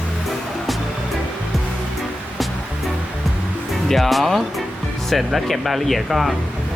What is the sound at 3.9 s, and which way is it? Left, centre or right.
Speech, centre.